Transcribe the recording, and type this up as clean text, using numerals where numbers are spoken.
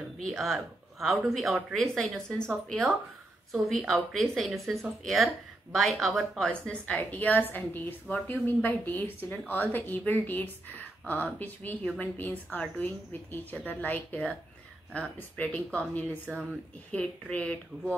How do we outrage the innocence of air? So we outrage the innocence of air by our poisonous ideas and deeds. What do you mean by deeds, children? All the evil deeds which we human beings are doing with each other, like spreading communalism, hatred, war.